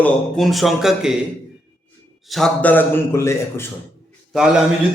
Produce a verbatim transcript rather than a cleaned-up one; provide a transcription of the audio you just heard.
কোন সংখ্যাকে সাত দ্বারা গুণ করলে একুশ হয়? তাহলে আমি যদি